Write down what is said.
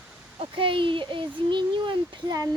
Okej, zmieniłem plany.